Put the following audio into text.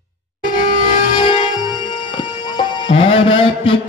और।